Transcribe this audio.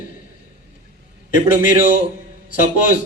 ఇప్పుడు మీరు సపోజ్.